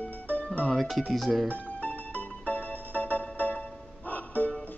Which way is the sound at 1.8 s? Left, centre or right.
Left.